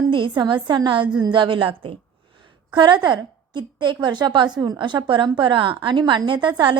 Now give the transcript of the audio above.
समस्यांना झुंजावे लागते. खरं तर कित्येक वर्षापासून अशा परंपरा आणि मान्यता चालत.